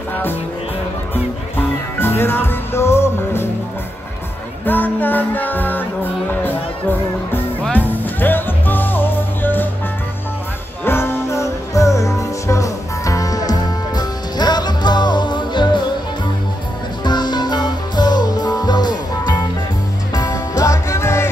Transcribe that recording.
And I'm in nowhere, na na na, nowhere I go. What? California, like a burning show. California, knocking on the door, like an